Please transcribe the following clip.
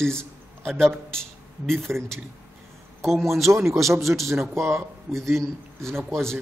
Adapt differently. Kwa mwanzoni, kwa sababu zote zinakuwa within, zinakuwa.